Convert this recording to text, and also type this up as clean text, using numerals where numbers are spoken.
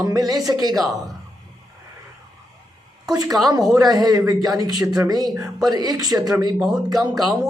में ले सकेगा। कुछ काम हो रहे हैं वैज्ञानिक क्षेत्र में, पर एक क्षेत्र में बहुत कम काम।